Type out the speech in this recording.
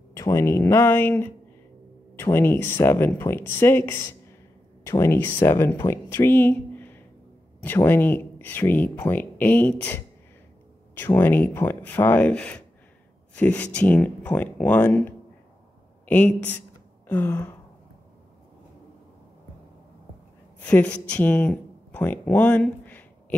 29, 27.6, 27.3, 23.8, 20.5, 15.1, 8, 15.1,